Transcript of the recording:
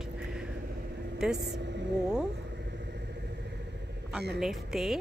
This wall on the left there.